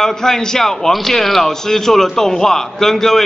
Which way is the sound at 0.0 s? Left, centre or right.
Centre.